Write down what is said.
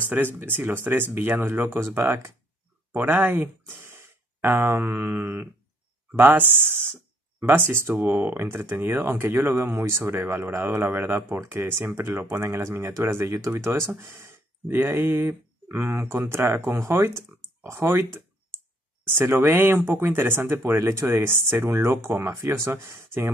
Tres, sí, los tres villanos locos back por ahí. Bass sí estuvo entretenido, aunque yo lo veo muy sobrevalorado, la verdad, porque siempre lo ponen en las miniaturas de YouTube y todo eso. De ahí, con Hoyt, Hoyt se lo ve un poco interesante por el hecho de ser un loco mafioso. Sin